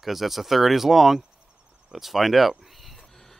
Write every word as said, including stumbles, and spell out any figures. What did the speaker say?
'Cause that's a third as long. Let's find out.